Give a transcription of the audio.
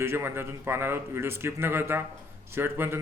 व्हिडिओच्या माध्यमातून पाहणार आहोत. व्हिडिओ स्किप न करता शेवटपर्यंत.